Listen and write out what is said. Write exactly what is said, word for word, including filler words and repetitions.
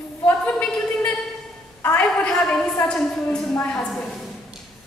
What would make you think that I would have any such influence with my husband?